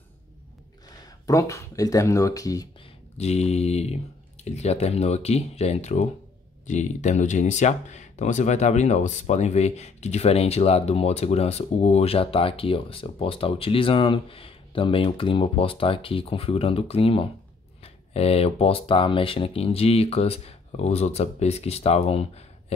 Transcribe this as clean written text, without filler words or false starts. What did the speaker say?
Pronto, ele terminou aqui ele já terminou aqui, já entrou, terminou de reiniciar. Então você vai estar abrindo, ó, vocês podem ver que diferente lá do modo segurança, o Google já tá aqui, ó, eu posso estar utilizando. Também o clima, eu posso estar aqui configurando o clima, ó. Eu posso estar mexendo aqui em dicas, os outros apps que estavam